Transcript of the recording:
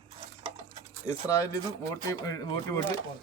ഇസ്രായേലിൽ നിന്ന് ബോട്ടി ബോട്ടി.